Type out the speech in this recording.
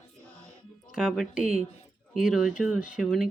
కాబట్టి ఈరోజు శివునికి.